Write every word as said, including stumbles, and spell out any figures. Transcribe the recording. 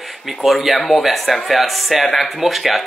Mikor ugye ma veszem fel szerdán, ti most kell.